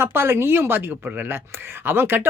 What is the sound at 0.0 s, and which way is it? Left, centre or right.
A woman's voice, right.